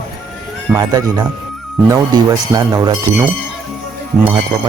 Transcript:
માતાજીના 9 દિવસના નવરાત્રિનું મહત્ત્વ પણ.